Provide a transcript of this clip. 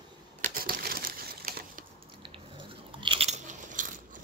(no speech)